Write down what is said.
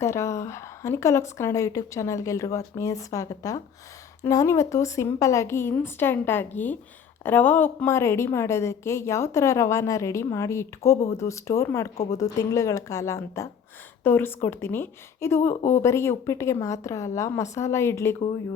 ನಮಸ್ಕಾರ, Anika vlogs Kannada YouTube ಚಾನಲ್ಗೆ ಎಲ್ರಿಗೂ ಆತ್ಮೀಯ ಸ್ವಾಗತ. ನಾನಿವತ್ತು ಸಿಂಪಲಾಗಿ ಇನ್ಸ್ಟಂಟಾಗಿ ರವಾ ಉಪ್ಮಾ ರೆಡಿ ಮಾಡೋದಕ್ಕೆ ಯಾವ ಥರ ರವಾನ ರೆಡಿ ಮಾಡಿ ಇಟ್ಕೋಬಹುದು, ಸ್ಟೋರ್ ಮಾಡ್ಕೋಬೋದು ತಿಂಗಳುಗಳ ಕಾಲ ಅಂತ ತೋರಿಸ್ಕೊಡ್ತೀನಿ. ಇದು ಬರೀ ಉಪ್ಪಿಟ್ಟಿಗೆ ಮಾತ್ರ ಅಲ್ಲ, ಮಸಾಲ ಇಡ್ಲಿಗೂ.